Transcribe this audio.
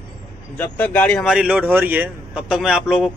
जब तक गाड़ी हमारी लोड हो रही है तब तक मैं आप लोगों को।